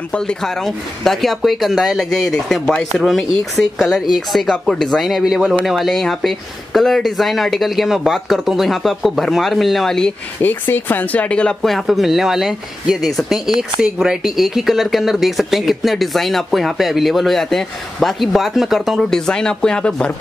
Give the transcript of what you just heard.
Sample दिखा रहा हूँ ताकि आपको एक अंदाजा लग जाए। ये देखते हैं 22 रुपये में एक से एक कलर, एक से एक आपको डिज़ाइन अवेलेबल होने वाले हैं। यहाँ पे colour design article की मैं बात करता हूँ तो यहाँ पे आपको भरमार मिलने वाली है। एक से एक फैंसी आर्टिकल आपको यहाँ पे मिलने वाले हैं। ये देख सकते हैं एक से एक वैरायटी एक ही कलर के अंदर देख सकते हैं कितने डिज़ाइन आपको यहाँ पे अवेलेबल हो जाते हैं। बाकी बात मैं करता हूँ तो डिज़ाइन आपको यहाँ पे भरपूर।